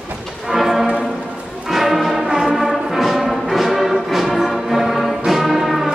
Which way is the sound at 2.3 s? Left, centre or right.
Centre.